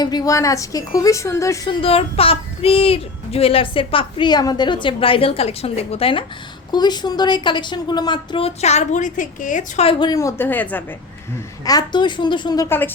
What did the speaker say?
Everyone, আজকে খুবই সুন্দর সুন্দর পাপড়ির জুয়েলার্সের পাপড়ি আমাদের হচ্ছে ব্রাইডাল কালেকশন দেখবো, তাই না? খুবই সুন্দর এই কালেকশনগুলো মাত্র 4 ভরি থেকে 6 ভরির মধ্যে হয়ে যাবে। এত সুন্দর সুন্দর কালেকশন।